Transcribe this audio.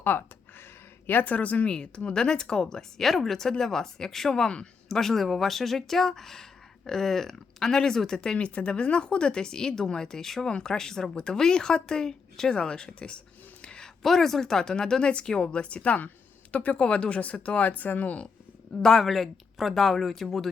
Ад. Я це розумію. Тому Донецька область, я роблю це для вас. Якщо вам важливо ваше життя, аналізуйте те місце, де ви знаходитесь, і думайте, що вам краще зробити: виїхати чи залишитись. По результату на Донецькій області там тупікова дуже ситуація, ну, давлять, продавлюють і будуть.